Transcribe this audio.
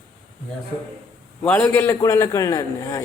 हे असं. वाळू गेलं कोणाला कळणार नाही. हा.